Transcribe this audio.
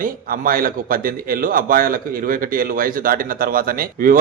అమ్మాయిలకు 18 ఏళ్లు, అబ్బాయిలకు 21 ఏళ్లు వయసు దాటిన తర్వాతనే.